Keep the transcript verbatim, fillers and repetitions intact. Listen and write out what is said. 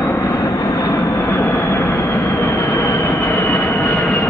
(no speech)